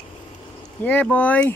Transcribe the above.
Yeah, boy.